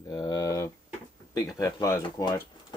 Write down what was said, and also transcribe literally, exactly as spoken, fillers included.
Uh, bigger pair of pliers required.